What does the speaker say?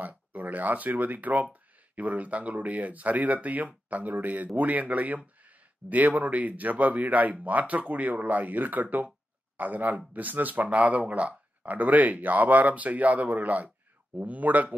இவர்களை ஆசீர்வதிக்கிறோம். இவர்கள் தங்களுடைய சரீரத்தையும் தங்களுடைய ஊழியங்களையும் தேவனுடைய ஜெப வீடாய் மாற்றக்கூடியவர்களாய் இருக்கட்டும். அதனால் பிசினஸ் பண்ணாதவங்களா ஆண்டவரே, வியாபாரம் செய்யாதவர்களாய், உம்முட